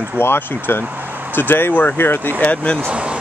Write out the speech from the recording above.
Washington. Today we're here at the Edmonds